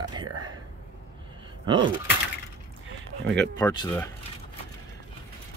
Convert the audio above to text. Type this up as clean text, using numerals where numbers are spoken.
Here. Oh, and we got parts of the